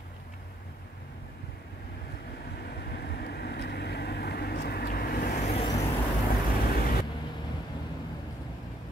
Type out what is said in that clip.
(no speech)